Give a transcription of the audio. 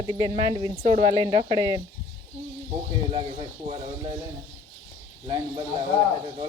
બેન માંડવીને છોડવા લઈને રખડે. ભૂખ એવી લાગે ભાઈ, ફુવારા બદલાઈ લે ને, લાઈન બદલાય ઓલે તો.